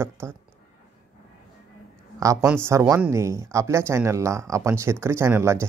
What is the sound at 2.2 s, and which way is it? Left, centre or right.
Speech, centre.